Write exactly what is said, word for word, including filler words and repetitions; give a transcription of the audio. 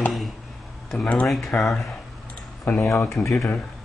The, the memory card for now computer.